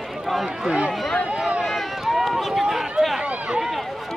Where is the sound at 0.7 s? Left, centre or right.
Right.